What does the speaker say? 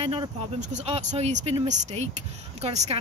Not a problem. She goes, oh, sorry, it's been a mistake. I've got to scan.